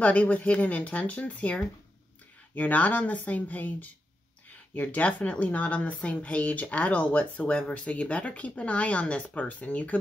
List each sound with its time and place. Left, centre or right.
0.0 s speech: left